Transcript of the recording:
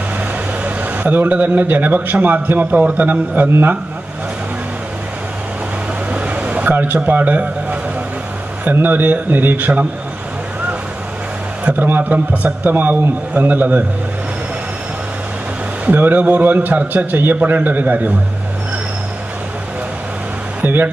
അതുകൊണ്ട് തന്നെ ജനപക്ഷ മാധ്യമ പ്രവർത്തനം എന്ന കാഴ്ചപ്പാട് എന്നൊരു നിരീക്ഷണം എത്രമാത്രം പ്രസക്തമാവും എന്നുള്ളത് ഗൗരവപൂർവ്വം ചർച്ച ചെയ്യപ്പെടേണ്ട ഒരു കാര്യമാണ്. രവിയേട്ടൻ.